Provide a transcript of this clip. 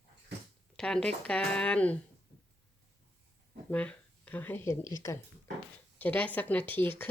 ทานด้วยกัน มา เอาให้เห็นอีกกัน จะได้สักนาทีค